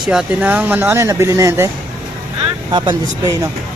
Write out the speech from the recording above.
Si ate ng ano, nabili na yan, te? Ha? Pan display, no?